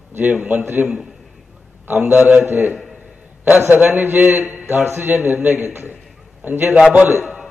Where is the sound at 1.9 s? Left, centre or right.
Right.